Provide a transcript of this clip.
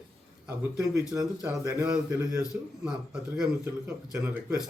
ఆ గుర్తింపు ఇచ్చినందుకు చాలా ధన్యవాదాలు తెలియజేస్తూ నా పత్రికా మిత్రులకు ఒక చిన్న రిక్వెస్ట్.